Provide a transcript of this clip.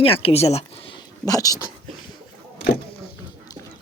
Няки взяла. Бачите?